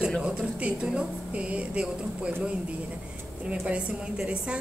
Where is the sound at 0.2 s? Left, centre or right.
Centre.